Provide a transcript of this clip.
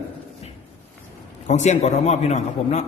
ของเซียนกทมพี่น้องครับผมเนาะ